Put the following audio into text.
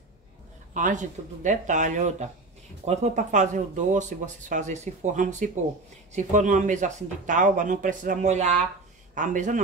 Ah, gente, tudo detalhe, ó, tá? Quando for pra fazer o doce, vocês fazerem, se for, vamos supor, se for numa mesa assim de tauba, não precisa molhar a mesa não.